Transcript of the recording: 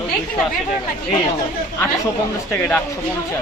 280 টাকা, এই 850 টাকা, এটা 850।